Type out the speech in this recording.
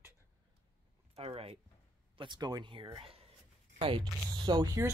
All right, let's go in here. All right, so here's